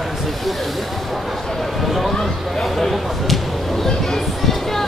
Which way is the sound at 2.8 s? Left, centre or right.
Centre.